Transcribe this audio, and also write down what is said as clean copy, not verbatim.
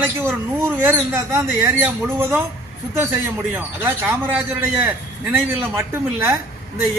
நாளைக்கு ஒரு 100 பேர் இருந்தால் தான் அந்த ஏரியா முழுவதும் சுத்தம் செய்ய முடியும். அதாவது காமராஜருடைய நினைவில் மட்டும் இல்லை, இந்த